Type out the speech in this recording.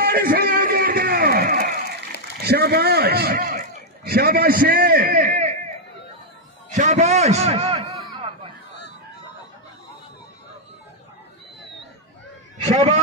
शाबाश शाबाश शाबाश शाबाश।